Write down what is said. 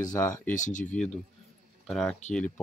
Esse indivíduo para que ele